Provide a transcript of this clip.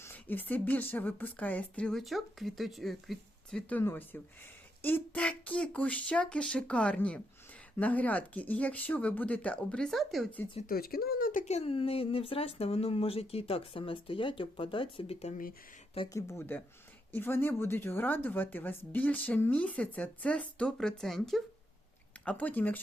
І все більше випускає стрілочок цвітоносів. І такі кущаки шикарні на грядки. І якщо ви будете обрізати оці цвіточки, ну, воно таке невзрачне, воно може і так саме стоять, обпадать собі там і так і буде. І вони будуть радувати вас більше місяця, це 100%. А потім, якщо